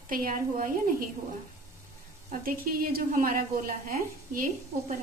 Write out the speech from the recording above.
तैयार हुआ या नहीं हुआ। अब देखिए ये जो हमारा गोला है ये ऊपर।